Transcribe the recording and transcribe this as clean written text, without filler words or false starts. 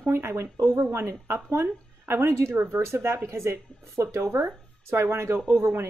Point, I went over 1 and up 1. I want to do the reverse of that because it flipped over. So I want to go over 1.